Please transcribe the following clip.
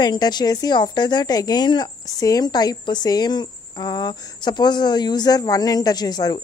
Enter చేసి after that again same type, same, suppose user 1 enter చేశారు.